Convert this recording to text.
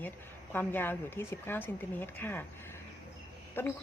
ตร ความยาวอยู่ที่ 19 เซนติเมตรค่ะ ต้น